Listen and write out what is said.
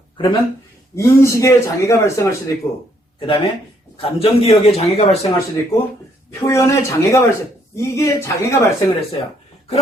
그러면 인식의 장애가 발생할 수도 있고, 그 다음에 감정기억의 장애가 발생할 수도 있고, 표현의 장애가 발생, 이게 장애가 발생을 했어요.